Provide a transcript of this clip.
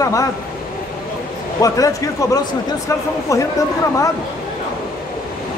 Gramado. O Atlético ia cobrar o escanteio, os caras estavam correndo dentro do gramado.